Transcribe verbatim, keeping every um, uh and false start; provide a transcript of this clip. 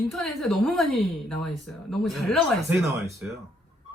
인터넷에 너무 많이 나와 있어요. 너무 잘 나와 네, 자세히 있어요. 나와 있어요.